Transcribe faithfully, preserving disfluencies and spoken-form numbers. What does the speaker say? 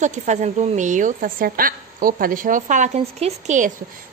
Tô aqui fazendo o meu, tá certo? Ah, opa, deixa eu falar que antes que esqueço.